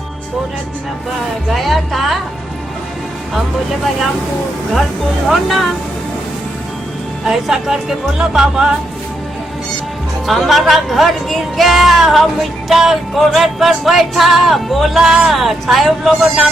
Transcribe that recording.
Court में गया था। हम बोले, भाई, हमको घर को हो ना, ऐसा करके बोला बाबा, हमारा घर गिर गया, हम इतना कोरट पर बैठा, बोला साहेब लोगों।